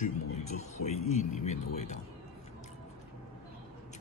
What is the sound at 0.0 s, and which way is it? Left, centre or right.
Speech, centre.